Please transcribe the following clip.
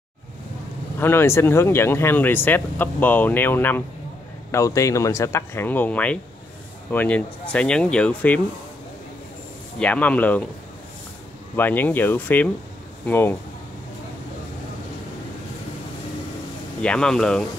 Hôm nay mình xin hướng dẫn hand reset Oppo Neo 5. Đầu tiên là mình sẽ tắt hẳn nguồn máy. Và mình sẽ nhấn giữ phím giảm âm lượng và nhấn giữ phím nguồn giảm âm lượng.